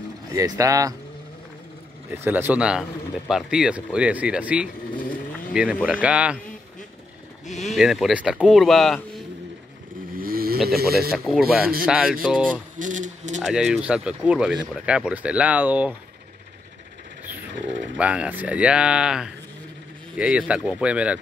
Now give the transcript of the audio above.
Allá está. Esta es la zona de partida, se podría decir así. Vienen por acá. Vienen por esta curva. Meten por esta curva, salto. Allá hay un salto de curva, vienen por acá, por este lado. Van hacia allá. Y ahí está, como pueden ver al